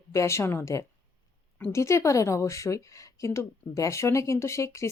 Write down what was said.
বেসনও দেয়। দিতে পারেন অবশ্যই, কিন্তু বেসনে কিন্তু সেই।